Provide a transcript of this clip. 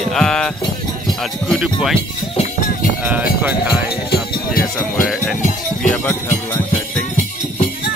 We are at Kudu Point. It's quite high up here somewhere, and we are about to have lunch, I think.